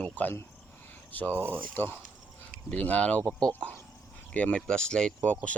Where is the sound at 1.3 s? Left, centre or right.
Right.